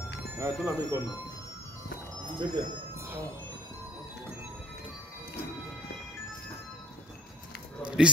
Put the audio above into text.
Tell am make come now. Take care.